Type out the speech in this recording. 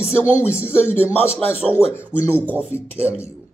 Say when we see say you dey match line somewhere, we no come fit tell you.